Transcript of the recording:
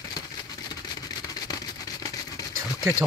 저렇게.